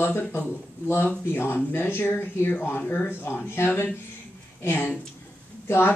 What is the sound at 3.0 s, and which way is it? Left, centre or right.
Speech, left.